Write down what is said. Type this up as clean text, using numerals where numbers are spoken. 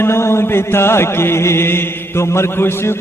নবী থাকে, তোমার খুশবু।